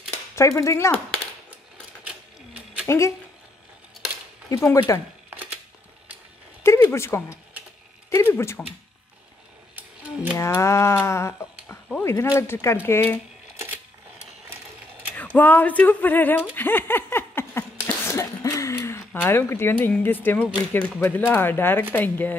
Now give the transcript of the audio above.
Try பண்ணுறீங்களா? எங்கே? இப்போ உங்கள் டர்ன். திருப்பி பிடிச்சிக்கோங்க, திருப்பி பிடிச்சிக்கோங்க. யா, ஓ, இது நல்லா ட்ரிக்காக இருக்கே. வா, சூப்பர். அரம் ஆரம் குட்டி வந்து இங்கே ஸ்டெம்மு பிடிக்கிறதுக்கு பதிலாக டைரெக்டாக இங்கே.